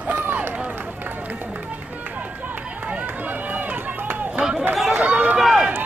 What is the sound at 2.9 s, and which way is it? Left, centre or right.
Run, right.